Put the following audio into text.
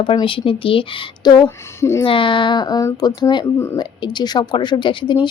মেশিনে দিয়ে। তো প্রথমে যে সব কটা সবজি একসাথে নিয়ে।